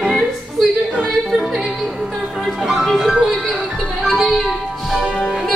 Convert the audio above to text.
We've been praying for Tammy with our first doctor's appointment with the baby. I know.